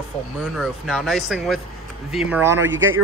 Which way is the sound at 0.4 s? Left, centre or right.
Centre.